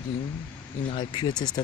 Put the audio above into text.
Ging innerhalb kürzester